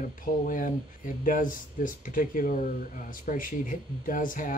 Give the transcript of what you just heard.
Pull in. It does, this particular spreadsheet it does have.